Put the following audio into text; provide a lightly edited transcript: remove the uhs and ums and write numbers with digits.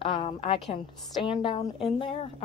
I can stand down in there.